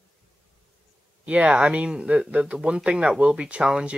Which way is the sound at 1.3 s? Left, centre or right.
Right.